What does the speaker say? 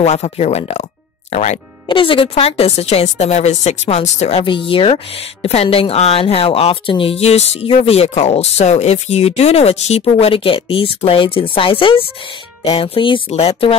Wipe up your window. All right. It is a good practice to change them every 6 months to every year, depending on how often you use your vehicle. So if you do know a cheaper way to get these blades in sizes, then please let the